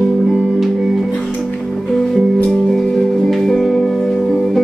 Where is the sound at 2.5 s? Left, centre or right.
Centre.